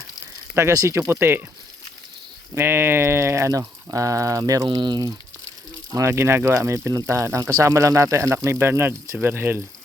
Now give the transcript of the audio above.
Taga Sitio Puti. Eh, ano, merong mga ginagawa, may pinuntahan. Ang kasama lang natin, anak ni Bernard, si Vergel.